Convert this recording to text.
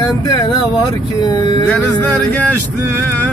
Bende ne var ki? Denizler geçti.